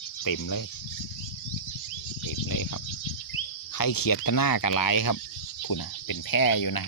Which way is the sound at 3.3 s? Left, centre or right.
Left.